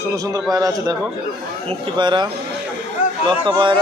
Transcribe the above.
সুন্দর সুন্দর পায়রা আছে দেখো, মুখী পায়রা, লক্কা পায়রা।